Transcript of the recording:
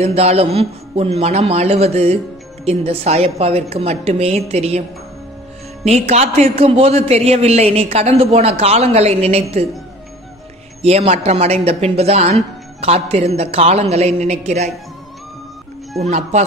இருந்தாலும் உன் மனம் அழுவது இந்த சாயப்பாவிற்கு மட்டுமே தெரியும். நீ காத்திருக்கும் போது தெரியவில்லை. நீ கடந்து போன காலங்களை நினைத்து ஏமாற்றம் அடைந்த பின்புதான் காத்திருந்த காலங்களை நினைக்கிறாய். உன் அப்பா.